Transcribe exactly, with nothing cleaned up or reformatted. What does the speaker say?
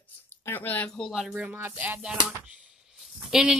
I don't really have a whole lot of room. I'll have to add that on. And